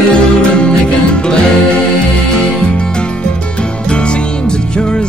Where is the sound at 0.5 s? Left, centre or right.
Left.